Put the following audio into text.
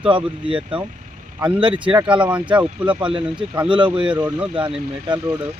అభివృద్ధి చేస్తాం. అందరి చిరకాల వాంఛ ఉప్పులపల్లి నుంచి కందుల పోయే రోడ్డును దాన్ని మెటల్ రోడ్డు.